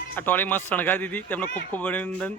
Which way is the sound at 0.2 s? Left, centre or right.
Centre.